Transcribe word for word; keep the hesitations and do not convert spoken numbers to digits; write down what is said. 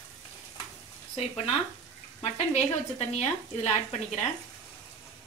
So இப்போ நான் mutton வேக வச்ச தண்ணியை இதில் ஆட் பண்ணிக்கிறேன்.